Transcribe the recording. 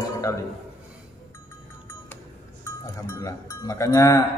Sekali. Alhamdulillah. Makanya.